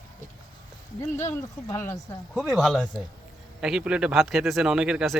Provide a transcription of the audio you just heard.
ডিম দিয়ে কিন্তু খুব ভালো লাগছে। খুবই ভালো হয়েছে। একই প্লেটে ভাত খেতেছেন অনেকের কাছে।